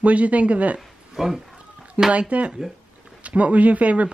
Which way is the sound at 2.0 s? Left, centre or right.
Right.